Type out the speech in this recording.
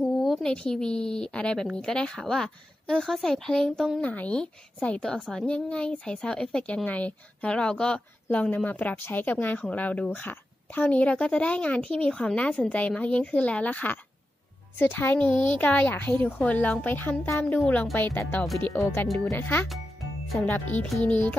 ในทีวีอะไรแบบนี้ก็ได้ค่ะว่าเขาใส่เพลงตรงไหน ใส่ตัวอักษรยังไง ใส่ sound effect ยังไง แล้วเราก็ลองนำมาปรับใช้กับงานของเราดูค่ะ เท่านี้เราก็จะได้งานที่มีความน่าสนใจมากยิ่งขึ้นแล้วล่ะค่ะ สุดท้ายนี้ก็อยากให้ทุกคนลองไปทำตามดู ลองไปตัดต่อวิดีโอกันดูนะคะ สำหรับ EP นี้